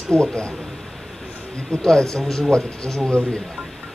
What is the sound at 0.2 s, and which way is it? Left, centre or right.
Speech, left.